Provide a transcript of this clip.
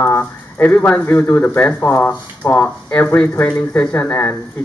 Everyone will do the best for every training session and he.